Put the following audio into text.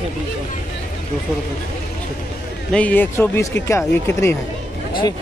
200 रुपये। नहीं, ये 120 के क्या, ये कितनी है?